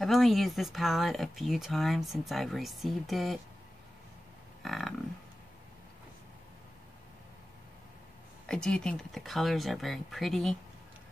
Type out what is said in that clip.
I've only used this palette a few times since I've received it. I do think that the colors are very pretty.